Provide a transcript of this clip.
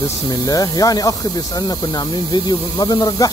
بسم الله. يعني اخ بيسألنا، كنا عاملين فيديو ما بنرجحش.